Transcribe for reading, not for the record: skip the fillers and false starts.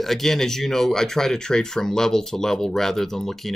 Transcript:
Again, as you know, I try to trade from level to level rather than looking